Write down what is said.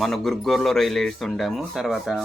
మన గుర్గూరులో రొయ్యలు వేసి వండాము. తర్వాత